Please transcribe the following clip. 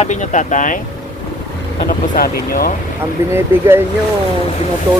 Sabi niyo, tatay? Ano po sabi niyo? Ang binibigay nyo, tinutulong.